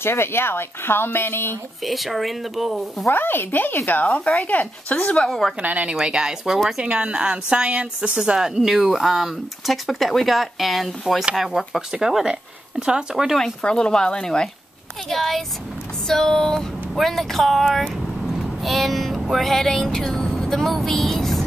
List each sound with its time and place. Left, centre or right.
0.0 s speech: left
1.8 s speech: centre
3.1 s speech: left
5.6 s speech: right
6.0 s a woman's voice: centre
13.4 s speech: centre
18.4 s a sound: centre